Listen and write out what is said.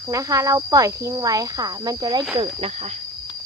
นะคะ เราปล่อยทิ้งไว้ค่ะ มันจะได้เกิดนะคะ